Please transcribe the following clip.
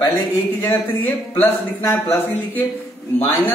पहले ए की जगह 3a plus लिखना है, प्लस ही लिखिए, माइनस।